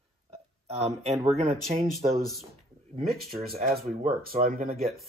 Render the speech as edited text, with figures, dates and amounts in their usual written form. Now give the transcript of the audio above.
And we're going to change those mixtures as we work. So I'm going to get